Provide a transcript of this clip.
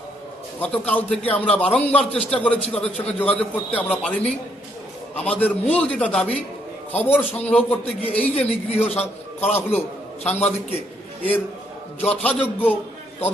গতকাল থেকে আমরা বারংবার চেষ্টা করেছি তাদের সঙ্গে যোগাযোগ করতে, আমরা পারিনি। আমাদের মূল যেটা দাবি, খবর সংগ্রহ করতে গিয়ে এই যে নিগৃহ করা হলো সাংবাদিককে, এর যথাযোগ্য।